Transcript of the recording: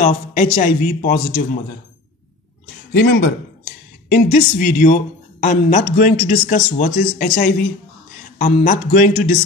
Of HIV positive mother. Remember, in this video, I'm not going to discuss what is HIV. I'm not going to discuss